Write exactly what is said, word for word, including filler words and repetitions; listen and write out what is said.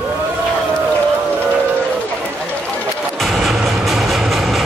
(no speech)